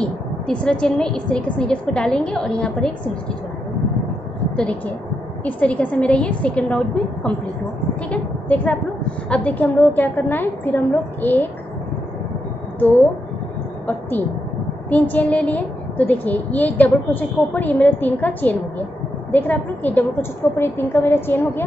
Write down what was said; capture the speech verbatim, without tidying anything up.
तीसरा चेन में इस तरीके से नीडल्स को डालेंगे और यहाँ पर एक स्लिप स्टिच बना देंगे। तो देखिए इस तरीके से मेरा ये सेकंड राउंड में कंप्लीट हुआ, ठीक है। देख रहे हैं आप लोग। अब देखिए हम लोग को क्या करना है, फिर हम लोग एक दो और तीन, तीन चेन ले लिए। तो देखिए ये डबल क्रोचेट के ऊपर ये मेरा तीन का चेन हो गया, देख रहे हैं आप लोग, ये डबल क्रोचेट के ऊपर ये तीन का मेरा चेन हो गया।